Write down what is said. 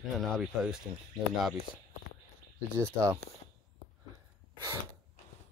And a knobby post and no knobbies. It's just.